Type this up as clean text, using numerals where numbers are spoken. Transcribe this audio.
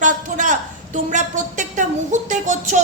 প্রার্থনা তোমরা প্রত্যেকটা মুহূর্তে করছো।